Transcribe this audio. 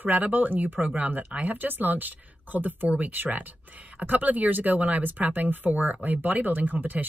Incredible new program that I have just launched called the 4-Week Shred. A couple of years ago when I was prepping for a bodybuilding competition,